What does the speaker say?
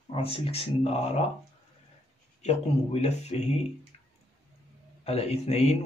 عن سلك سنارة، يقوم بلفه على اثنين.